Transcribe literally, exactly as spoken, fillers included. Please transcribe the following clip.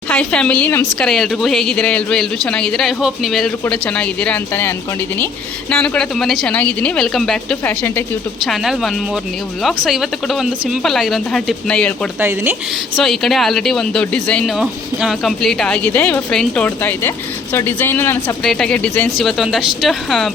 Hi family, ನಮಸ್ಕಾರ ಎಲ್ರಿಗೂ. ಹೇಗಿದ್ದೀರಾ ಎಲ್ಲರೂ? ಎಲ್ಲರೂ ಚೆನ್ನಾಗಿದ್ದೀರಾ? I hope ನೀವೆಲ್ಲರೂ ಕೂಡ ಚೆನ್ನಾಗಿದ್ದೀರಾ ಅಂತಲೇ ಅಂದ್ಕೊಂಡಿದ್ದೀನಿ. ನಾನು ಕೂಡ ತುಂಬಾ ಚೆನ್ನಾಗಿದ್ದೀನಿ. Welcome back to Fashion Tech YouTube channel, one more new vlog. So ಇವತ್ತು ಕೂಡ ಒಂದು ಸಿಂಪಲ್ ಆಗಿರುವಂತಹ ಟಿಪ್ನ ಹೇಳ್ಕೊಡ್ತಾ ಇದ್ದೀನಿ. ಸೊ ಈ ಕಡೆ ಆಲ್ರೆಡಿ ಒಂದು ಡಿಸೈನು ಕಂಪ್ಲೀಟ್ ಆಗಿದೆ. ಇವಾಗ ಫ್ರಂಟ್ ಓಡ್ತಾ ಇದೆ. ಸೊ ಡಿಸೈನು ನಾನು ಸಪ್ರೇಟಾಗಿ ಡಿಸೈನ್ಸ್ ಇವತ್ತು ಒಂದಷ್ಟು.